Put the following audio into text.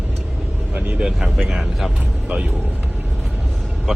วันนี้เดินทางไปงานครับ เราอยู่ก